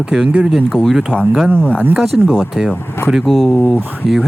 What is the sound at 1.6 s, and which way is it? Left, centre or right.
Speech, left.